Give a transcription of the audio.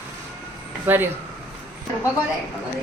ભર્યો. ભગો દે, ભગો દે.